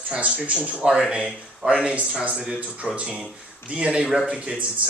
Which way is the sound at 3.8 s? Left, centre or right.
Right.